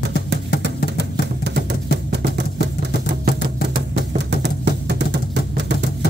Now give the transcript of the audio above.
(no speech)